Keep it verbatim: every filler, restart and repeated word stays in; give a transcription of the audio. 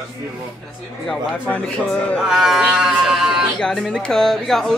We got Wi-Fi in the cut. We got him in the cut. We got O.